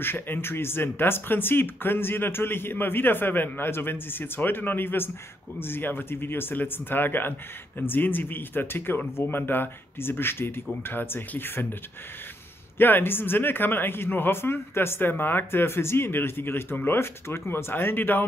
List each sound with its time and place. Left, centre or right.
0.0 s speech: left
12.7 s speech: left